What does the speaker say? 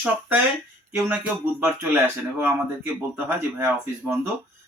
সপ্তাহে কেউ না কেউ বুধবার চলে আসেন এবং আমাদেরকে বলতে হয় যে ভাইয়া অফিস বন্ধ।